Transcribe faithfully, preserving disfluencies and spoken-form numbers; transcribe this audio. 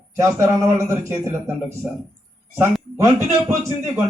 చేస్తారన్న వాళ్ళందరూ చేతులు ఎత్తండి ఒకసారి. సం- గొంతు నొప్పి వచ్చింది, గొంతు.